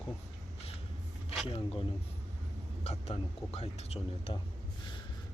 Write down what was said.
필요한 거는 갖다 놓고 카이트존에다.